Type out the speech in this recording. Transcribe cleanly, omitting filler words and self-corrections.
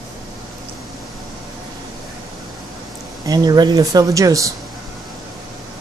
And you're ready to fill the juice.